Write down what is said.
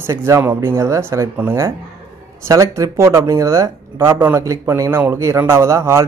Exam அப்படிங்கிறத select பண்ணுங்கள். Select report அப்படிங்கிறத ட்ராப் டவுனை கிளிக் பண்ணிங்கன்னா உங்களுக்கு இரண்டாவதாக ஹால்.